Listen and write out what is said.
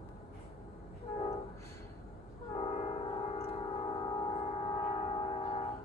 (no speech)